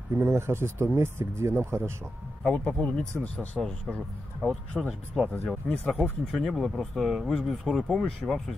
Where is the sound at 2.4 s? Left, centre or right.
Centre.